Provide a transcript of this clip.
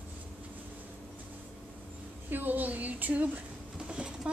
Hello YouTube.